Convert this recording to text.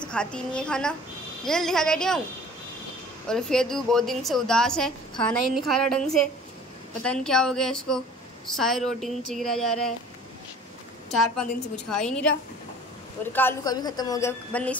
खाती नहीं है खाना, जल्दी खा के हूँ। और फेदू बहुत दिन से उदास है, खाना ही नहीं खा रहा ढंग से, पता नहीं क्या हो गया इसको, सारी रोटी नीचे गिरा जा रहा है, 4-5 दिन से कुछ खा ही नहीं रहा। और कालू का भी ख़त्म हो गया, बन्नी।